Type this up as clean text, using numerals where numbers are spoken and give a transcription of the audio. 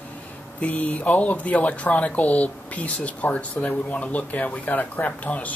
All of the electronical pieces, parts that I would want to look at. We got a crap ton of